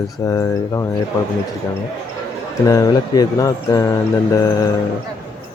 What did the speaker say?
இடம் ஏற்பாடு பண்ணி வச்சுருக்காங்க. இத்தனை விளக்கு ஏற்றுனா அந்தந்த.